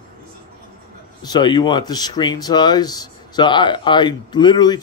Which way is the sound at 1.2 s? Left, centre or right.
Centre.